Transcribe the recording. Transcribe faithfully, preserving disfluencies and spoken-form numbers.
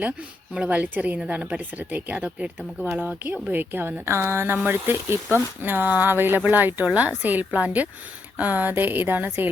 നമ്മൾ വലിച്ചെറിയുന്നതാണ് പരിസരത്തേക്ക്. അതൊക്കെ എടുത്ത് നമുക്ക് വളമാക്കി ഉപയോഗിക്കാവുന്നത്. നമ്മുടെ അടുത്ത് ഇപ്പം അവൈലബിൾ ആയിട്ടുള്ള സെയിൽ പ്ലാന്റ് ഇതാണ് സെയിൽ.